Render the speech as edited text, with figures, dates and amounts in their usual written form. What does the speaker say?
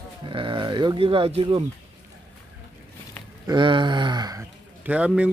여기가 지금 대한민국.